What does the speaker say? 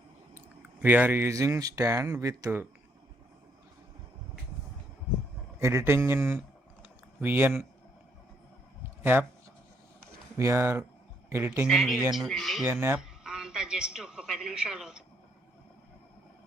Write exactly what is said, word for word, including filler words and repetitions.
We are using stand with editing in V N app. We are editing in V N V N app. అంతా just ఒక పది నిమిషాలు అవుతుంది.